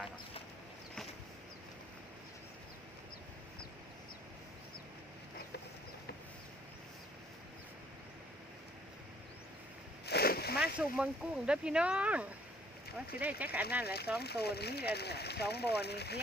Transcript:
มาสู่เมืองกุ้งเด้อพี่น้อง ว่าสิได้จักอันนั้นแหละสองตัวนี่มีอันสองบ่อนี่.